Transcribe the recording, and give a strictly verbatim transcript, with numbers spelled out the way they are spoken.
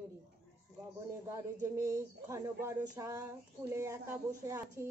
গগনে গরজে মেঘ ঘন বরষা, ফুলে একা বসে আছি।